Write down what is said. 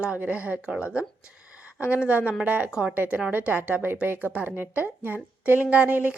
ആഗ്രഹമൊക്കെ ഉള്ളത്. അങ്ങനെ ഇതാ നമ്മുടെ കോട്ടയത്തിനോട് ടാറ്റ ബൈ ബൈ ഒക്കെ പറഞ്ഞിട്ട് ഞാൻ തെലുങ്കാനയിലേക്ക്.